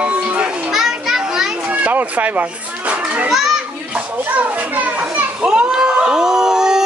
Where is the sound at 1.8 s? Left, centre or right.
Right.